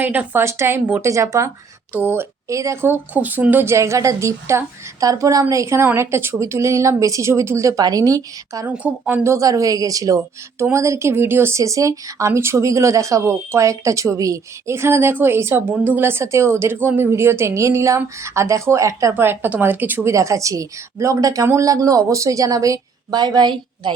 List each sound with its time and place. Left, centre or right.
0.0 s speech: right
0.4 s speech: right
1.9 s speech: right
2.5 s speech: right
2.8 s speech: right
8.6 s a woman's voice: centre
9.2 s a woman's voice: right
10.6 s speech: right
11.5 s speech: right
19.1 s speech: right
20.1 s a woman's voice: right
23.1 s a woman's voice: right